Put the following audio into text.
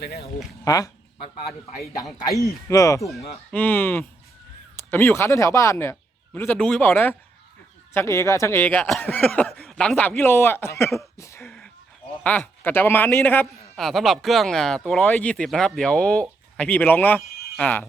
เลยเนี่ยโอ้โห ฮะ ปานปลานี่ไปดังไกล เหรอ สูงอ่ะ แต่มีอยู่คันแถวบ้านเนี่ยไม่รู้จะดูอยู่เปล่านะ ช่างเอกอะช่างเอกอะ ดัง3 กิโลอะ อ่ะก็จะประมาณนี้นะครับสำหรับเครื่องตัว120นะครับ เดี๋ยวให้พี่ไปลองเนาะ